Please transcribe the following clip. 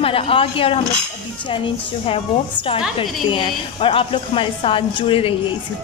हमारा आ गया और हम लोग अभी चैलेंज जो है वो स्टार्ट करते हैं और आप लोग हमारे साथ जुड़े रहिए इसी।